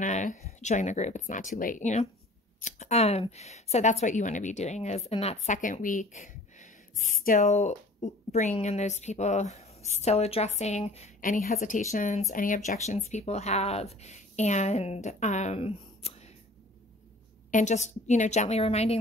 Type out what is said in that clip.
to join the group. It's not too late, you know? So that's what you want to be doing, is in that second week, still bringing in those people, still addressing any hesitations, any objections people have, and just, you know, gently reminding